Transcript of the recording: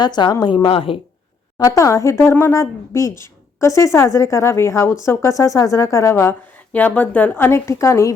महिमा आहे. आता हे धर्मनाथ बीज कसे साजरे करावे, हा उत्सव कसा साजरा करावा याबद्दल अनेक ठिकाणी.